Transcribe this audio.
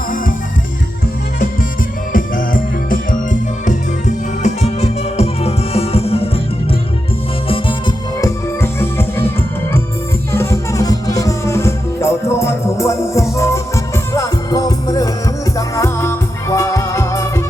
เจ้าทอดทวนชม ลั่นคมหรือจะงามกว่า